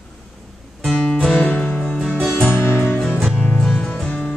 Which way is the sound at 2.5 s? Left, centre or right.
Left.